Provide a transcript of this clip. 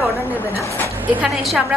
Order নেবে না। এখানে এসে আমরা।